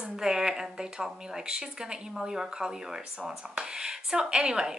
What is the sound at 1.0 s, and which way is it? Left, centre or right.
A woman's voice, centre.